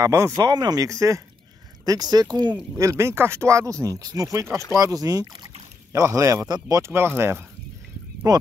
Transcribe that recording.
Anzol, meu amigo, você tem que ser com ele bem encastoadozinho. Se não for encastoadozinho, elas levam, tanto bote como elas levam. Pronto.